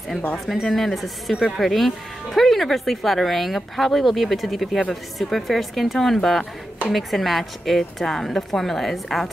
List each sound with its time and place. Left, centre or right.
0.5 s speech: centre